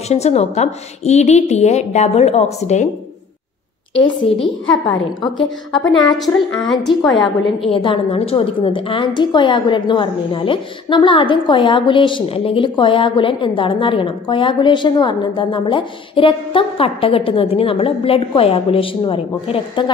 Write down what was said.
Options നോക്കാം. EDTA, double oxidane, ACD, heparin. Okay, അപ്പോൾ natural anti coagulant ഏതാണെന്നാണ് ചോദിക്കുന്നത്. Anti coagulant എന്ന് പറഞ്ഞു കഴിഞ്ഞാൽ നമ്മൾ ആദ്യം കൊയാഗുലേഷൻ അല്ലെങ്കിൽ കൊയാഗുലൻ എന്താണെന്ന് അറിയണം. കൊയാഗുലേഷൻ എന്ന് പറഞ്ഞാൽ എന്താ? നമ്മൾ രക്തം കട്ടകെട്ടുന്നതിന് നമ്മൾ ബ്ലഡ് കൊയാഗുലേഷൻ എന്ന് പറയും. ഓക്കെ, രക്തം